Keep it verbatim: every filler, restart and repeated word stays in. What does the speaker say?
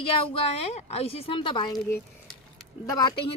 लिया हुआ है और इसी से हम दबाएंगे। दबाते ही।